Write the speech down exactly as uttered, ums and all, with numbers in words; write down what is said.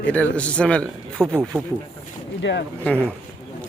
এটা রসুল ফুপু ফুপু। হুম হুম।